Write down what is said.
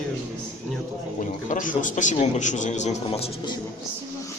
Не готов вам Понял. Хорошо, спасибо вам большое за информацию. Спасибо.